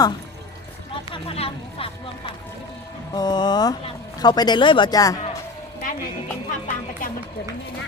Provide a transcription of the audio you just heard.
วัดพระราหูฝากดวงฝากสิ่งไม่ดีค่ะ อ๋อ เข้าไปได้เลยบ่จ้า ด้านในจะเป็นภาพปางประจำวันเกิดนะแม่นะ